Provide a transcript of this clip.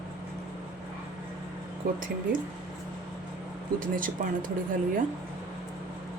कोथिंबीर, पुदिन्याची पानं थोडी घालूया.